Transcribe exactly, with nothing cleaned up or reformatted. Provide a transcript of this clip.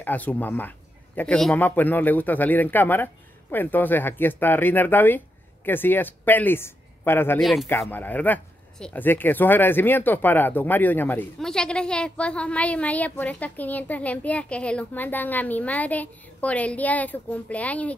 A su mamá, ya que Sí. su mamá pues no le gusta salir en cámara, pues entonces aquí está Riner David, que sí es pelis para salir Yes. en cámara, ¿verdad? Sí. Así es que sus agradecimientos para don Mario y doña María. Muchas gracias, esposos Mario y María, por estas quinientas lempiras que se los mandan a mi madre por el día de su cumpleaños. Y